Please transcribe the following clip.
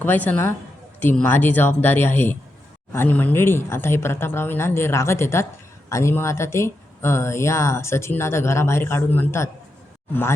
शिकवायचं ना ती माझी जबाबदारी आहे. आणि मंडळी, आता हे प्रतापराव ना लय रागात येतात आणि मग आता ते या सचिनला आता घराबाहेर काढून म्हणतात.